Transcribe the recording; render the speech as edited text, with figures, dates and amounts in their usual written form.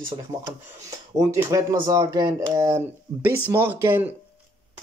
Soll ich machen. Und ich werde mal sagen, bis morgen.